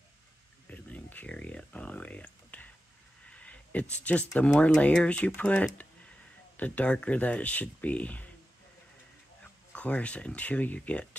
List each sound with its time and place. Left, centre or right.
0.7 s a sound: centre
3.9 s speech: centre
9.4 s speech: centre